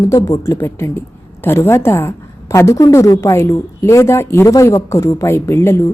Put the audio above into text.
బొట్లు పెట్టండి. తరువాత 11 రూపాయలు లేదా 21 రూపాయి బిళ్ళలు.